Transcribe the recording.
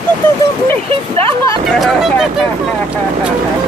Stop.